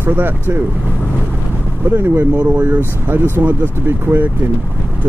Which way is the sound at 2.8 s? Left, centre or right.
Right.